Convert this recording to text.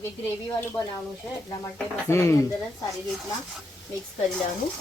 Gravy વાળું બનાવવાનું છે, એટલા માટે મસાલાની અંદર જ સારી રીતના મિક્સ કરી લેવાનું.